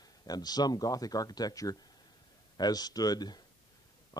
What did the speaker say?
And some Gothic architecture has stood.